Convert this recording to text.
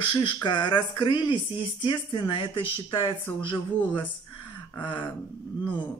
Шишка раскрылись, естественно, это считается уже волос, ну,